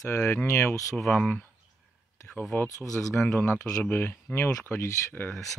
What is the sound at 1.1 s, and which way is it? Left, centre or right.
Speech, left.